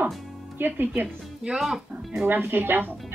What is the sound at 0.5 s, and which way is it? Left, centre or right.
Speech, right.